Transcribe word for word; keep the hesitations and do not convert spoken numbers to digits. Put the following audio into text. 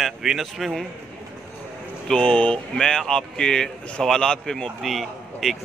Venus में हूँ, तो मैं आपके सवालात पे मबनी एक।